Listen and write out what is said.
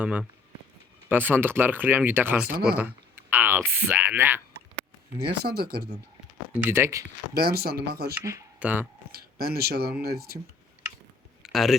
Tamam. Ben sandıkları kırıyorum, gidek artık Alsana. buradan. Alsana. Niye sandık kırdın? Gidek. Benim sandığıma karışma. Tamam. Ben eşyalarımı eriteyim. Erit.